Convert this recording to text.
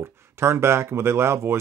Turned back and with a loud voice.